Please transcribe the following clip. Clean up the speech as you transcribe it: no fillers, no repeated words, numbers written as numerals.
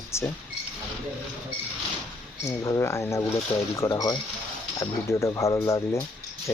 এইভাবে আয়নাগুলো তৈরি করা হয়। আর ভিডিওটা ভালো লাগলে।